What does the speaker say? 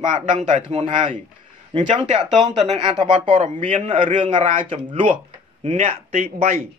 បាទដឹងតែធ្ងន់ហើយ។ អញ្ចឹងតាក់ទងទៅនឹងអត្ថបទព័ត៌មានរឿងរ៉ាវចំនួនអ្នកទី3។